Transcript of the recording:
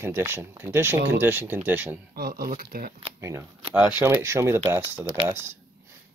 Condition, condition, condition, condition. I'll look at that. I know. Show me the best of the best.